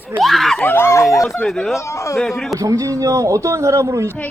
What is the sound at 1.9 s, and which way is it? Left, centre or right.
Speech, left.